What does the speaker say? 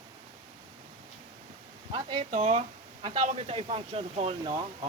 At ito, ang tawag nito ay function hall, no?